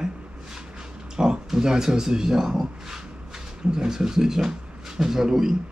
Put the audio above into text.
好，我们再来测试一下哈，我再来测试一下，按下录影。